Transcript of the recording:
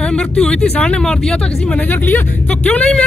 मृत्यु हुई थी, सांड ने मार दिया था किसी मैनेजर के लिए, तो क्यों नहीं?